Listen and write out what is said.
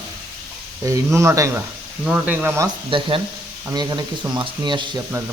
এই নোনা ট্যাংরা মাছ। দেখেন আমি এখানে কিছু মাছ নিয়ে আসছি আপনাদের।